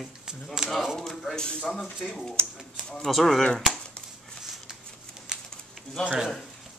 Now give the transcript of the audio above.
No, it's on the table. It's on Oh, it's over there. It's not there.